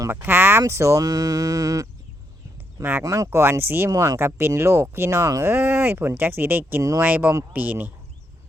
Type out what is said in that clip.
บักขามส้ม หมากมังกรสีม่วงก็เป็นโรคพี่น้องเอ้ย ผลจักสิได้กินหน่วยบ่ปีนี่